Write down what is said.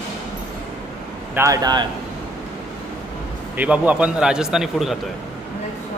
डाळ डाळ. हे बाबू, आपण राजस्थानी फूड खातोय.